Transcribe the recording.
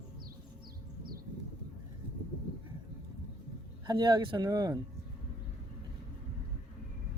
한의학에서는.